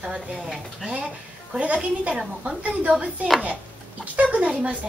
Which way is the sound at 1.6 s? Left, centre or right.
Right.